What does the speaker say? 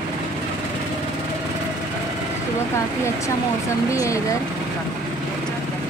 सुबह काफ़ी अच्छा मौसम भी है इधर।